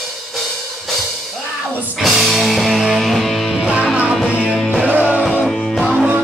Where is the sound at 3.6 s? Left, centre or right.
Centre.